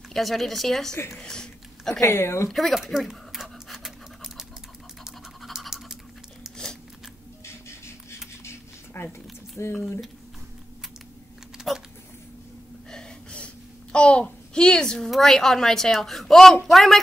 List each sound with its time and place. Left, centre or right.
0.1 s a woman's voice: centre
1.2 s a sound: centre
2.0 s speech: left
2.5 s pant: centre
5.4 s toothbrush: centre
6.6 s biting: centre
7.4 s a sound: left
9.7 s speech: left
11.5 s typing: centre
12.9 s gasp: centre
13.9 s a child's voice: centre